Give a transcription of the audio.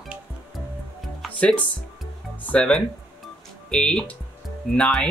6, 7, 8, 9.